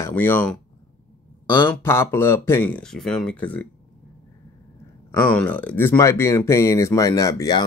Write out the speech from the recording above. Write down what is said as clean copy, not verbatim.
We on unpopular opinions, you feel me? Because I don't know. This might be an opinion. This might not be. I